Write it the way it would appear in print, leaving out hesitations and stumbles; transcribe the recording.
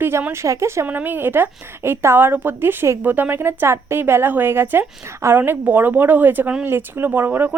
যেমন সেঁকে সেমন আমি এটা এই তাওয়ার উপর দিয়ে সেঁকবো। তো আমার এখানে চারটেই বেলা হয়ে গেছে আর অনেক বড় বড় হয়েছে, কারণ আমি লেচিগুলো বড় বড় করে।